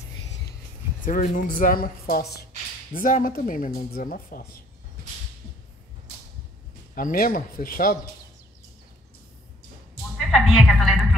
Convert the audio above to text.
Você vê, não desarma fácil. Desarma também, mas não desarma fácil. A mesma? Fechado? Você sabia que a Toledo